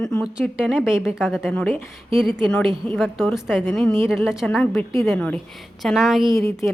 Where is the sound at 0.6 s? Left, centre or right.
Centre.